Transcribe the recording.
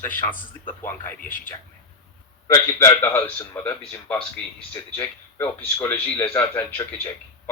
Şanssızlıkla puan kaybı yaşayacak mı? Rakipler daha ısınmada bizim baskıyı hissedecek ve o psikolojiyle zaten çökecek.